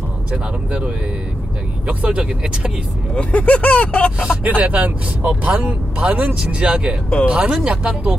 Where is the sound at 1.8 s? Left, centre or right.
Right.